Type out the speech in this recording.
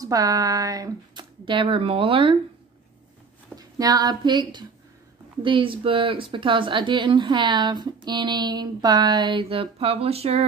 By Deborah Moeller. Now I picked these books because I didn't have any by the publisher.